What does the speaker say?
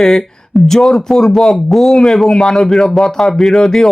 জোরপূর্বক গুম এবং মানবতা বিরোধী।